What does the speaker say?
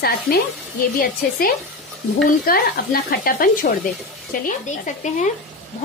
साथ में ये भी अच्छे से भून कर अपना खट्टापन छोड़ दे। चलिए देख सकते हैं।